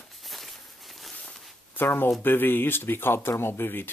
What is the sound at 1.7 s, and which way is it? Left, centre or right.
Speech, left.